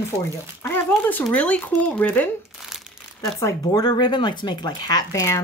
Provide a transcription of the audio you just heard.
For you. I have all this really cool ribbon that's like border ribbon, like to make like hat bands.